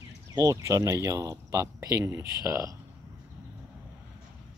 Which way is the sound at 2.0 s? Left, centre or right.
Right.